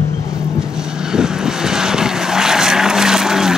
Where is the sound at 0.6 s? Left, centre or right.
Right.